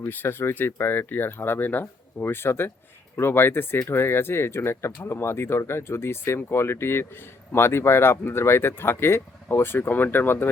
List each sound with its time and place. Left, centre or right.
0.0 s speech: left